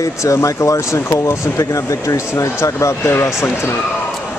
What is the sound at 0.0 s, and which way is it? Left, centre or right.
Speech, left.